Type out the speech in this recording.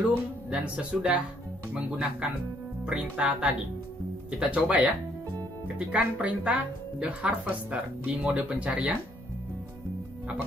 Dan sesudah menggunakan perintah tadi. Kita coba ya. Ketikkan perintah theHarvester di mode pencarian.